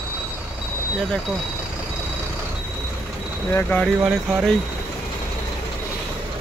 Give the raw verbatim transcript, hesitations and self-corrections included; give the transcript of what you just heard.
ये देखो, ये गाड़ी वाले सारे ही।